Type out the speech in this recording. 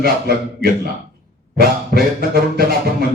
आपला घेतला, प्रयत्न करून त्याला आपण.